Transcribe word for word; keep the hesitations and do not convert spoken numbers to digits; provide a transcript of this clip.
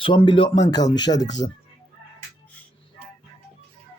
Son bir lokman kalmış, hadi kızım.